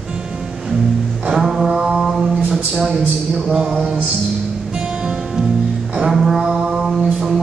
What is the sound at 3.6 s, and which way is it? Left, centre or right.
Music, right.